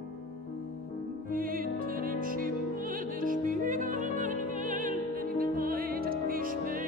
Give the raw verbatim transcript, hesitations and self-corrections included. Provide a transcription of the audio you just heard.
Mitten im Schimmer der spiegelnden Wellen gleitet wie